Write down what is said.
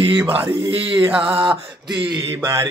Di Maria, Di Maria.